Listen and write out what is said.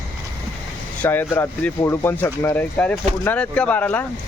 शायद रात्री फोडू पण शकणार आहे का रे? फोडणार आहेत का 12ला?